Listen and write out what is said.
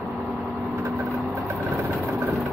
(no speech)